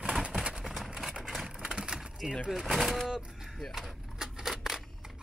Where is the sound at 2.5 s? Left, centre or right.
Centre.